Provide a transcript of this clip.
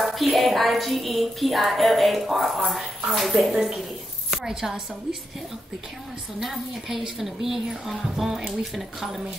PAIGEPILARR. All right, bet, let's get it. All right, y'all, so we set up the camera. So now me and Paige finna be in here on our phone and we finna call him in.